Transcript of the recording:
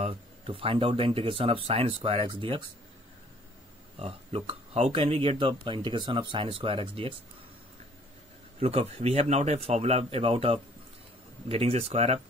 To find out the integration of sine square x dx. Look, how can we get the integration of sine square x dx? Look up, we have now a formula about getting the square up.